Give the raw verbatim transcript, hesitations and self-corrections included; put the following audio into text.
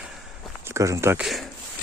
Скажімо так.